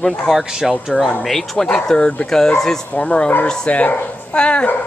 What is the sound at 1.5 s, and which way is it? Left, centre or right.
Speech, centre.